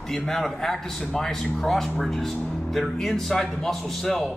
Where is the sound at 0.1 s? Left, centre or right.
Centre.